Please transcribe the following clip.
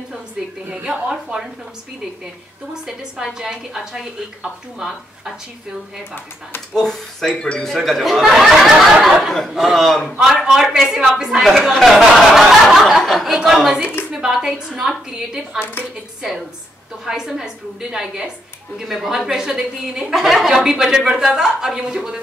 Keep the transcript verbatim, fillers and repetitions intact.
Films देखते हैं या और फॉरेन फिल्म्स भी देखते हैं तो वो सेटिस्फाइड जाएं कि अच्छा, ये एक up to mark अच्छी फिल्म है पाकिस्तान की। उफ, सही प्रोड्यूसर का जवाब है। um, और और पैसे वापस आएंगे तो। एक और मजे की इसमें बात है, it's not creative until it sells. तो Haisam has proved it, I guess, क्योंकि मैं बहुत प्रेशर देती थी इन्हें जब भी बजट बढ़ता था और ये मुझे बोलते।